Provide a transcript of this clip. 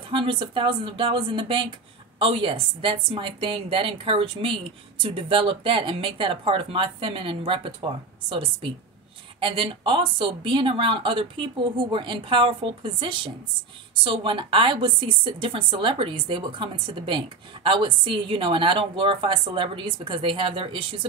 Hundreds of thousands of dollars in the bank. Oh yes, that's my thing. That encouraged me to develop that and make that a part of my feminine repertoire, so to speak. And then also being around other people who were in powerful positions. So when I would see different celebrities, they would come into the bank. I would see, and I don't glorify celebrities because they have their issues.